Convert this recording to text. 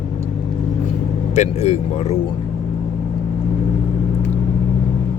เป็นอึ่งบ่รู